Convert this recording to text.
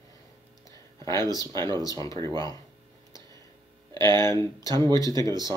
I know this one pretty well. And tell me what you think of the song.